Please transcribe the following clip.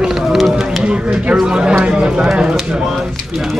Everyone playing.